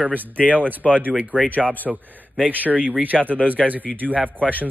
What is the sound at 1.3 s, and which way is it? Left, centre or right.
Speech, left.